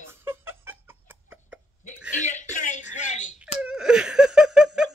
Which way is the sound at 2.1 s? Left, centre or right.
Left.